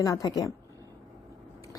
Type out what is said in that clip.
না থাকে।